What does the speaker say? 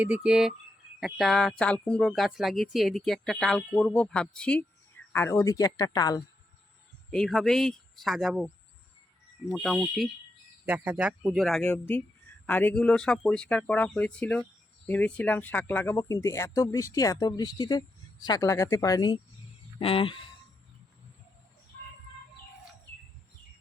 এদিকে একটা চাল কুমড়োর গাছ লাগিয়েছি, এদিকে একটা টাল করব ভাবছি, আর ওদিকে একটা টাল, এইভাবেই সাজাবো মোটামুটি। দেখা যাক পুজোর আগে অবধি। আর এগুলো সব পরিষ্কার করা হয়েছিল, ভেবেছিলাম শাক লাগাবো, কিন্তু এত বৃষ্টি, এত বৃষ্টিতে শাক লাগাতে পারিনি।